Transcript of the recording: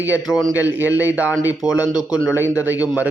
ட்ரோன்கள் எல்லை தாண்டி போலந்துக்குள் நுழைந்ததையும்.